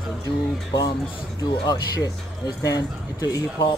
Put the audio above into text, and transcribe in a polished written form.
Do bums, do all shit. Understand? Into hip hop.